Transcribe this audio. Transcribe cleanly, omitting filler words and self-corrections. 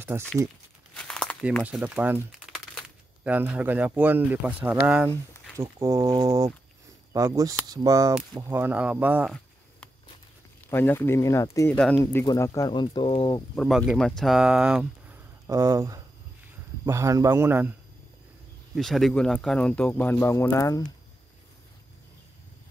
Investasi di masa depan, dan harganya pun di pasaran cukup bagus sebab pohon alba banyak diminati dan digunakan untuk berbagai macam bahan bangunan. Bisa digunakan untuk bahan bangunan.